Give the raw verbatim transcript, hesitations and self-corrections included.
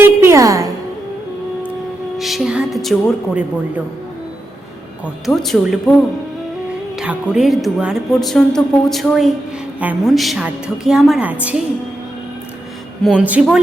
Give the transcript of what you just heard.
দেখবি আয়। সে হাত জোর করে বলল, কত চলবো, ঠাকুরের দুয়ার পর্যন্ত পৌঁছয় এমন সাধ্য কি আমার আছে? মন্ত্রী বললেন।